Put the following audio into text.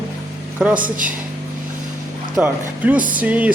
Красить. Так, плюс цієї.